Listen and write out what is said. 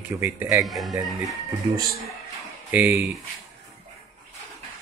Incubate the egg, and then it produced a